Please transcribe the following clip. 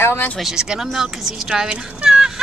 Almonds, which is gonna melt because he's driving.